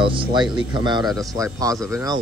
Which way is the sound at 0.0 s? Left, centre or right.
Centre.